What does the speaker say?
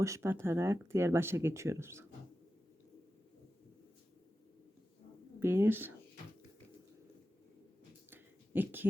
Boş batarak diğer başa geçiyoruz. 1 2.